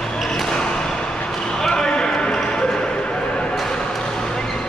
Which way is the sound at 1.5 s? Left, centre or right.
Centre.